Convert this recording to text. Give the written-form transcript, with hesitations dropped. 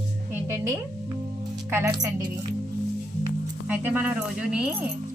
ఏంటండి కలర్స్ అండి ఇవి. అయితే మనం రోజుని.